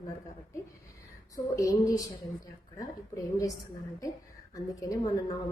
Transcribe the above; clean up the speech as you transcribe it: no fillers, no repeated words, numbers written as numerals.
కాబట్టి సో ఏం చేశారంటే అక్కడ ఇప్పుడు ఏం చేస్తున్నారంటే, అందుకనే మొన్న.